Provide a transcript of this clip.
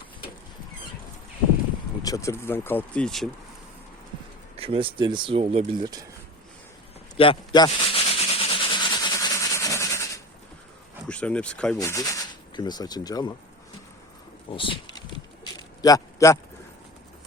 Bu çatırtıdan kalktığı için kümes delisi olabilir. Gel gel. Kuşların hepsi kayboldu kümes açınca ama olsun. Gel gel.